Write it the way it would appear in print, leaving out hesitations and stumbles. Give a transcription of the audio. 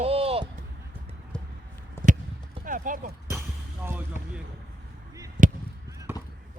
He pardon. Sağ ol hocam iyi.